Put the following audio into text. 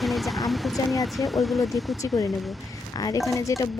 এখানে যে আম কুচানি আছে ওইগুলো দিয়ে কুচি করে নেব। আর এখানে যেটা।